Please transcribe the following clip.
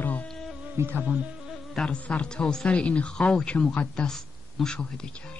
را می‌توان در سرتاسر این خاک مقدس مشاهده کرد.